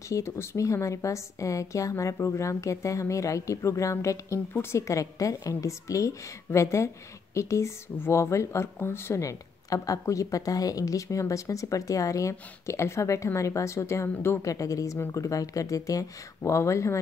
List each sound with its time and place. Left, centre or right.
0.1 s a woman's voice: left
14.5 s a woman's voice: left